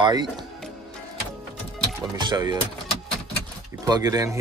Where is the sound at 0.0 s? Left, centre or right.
Centre.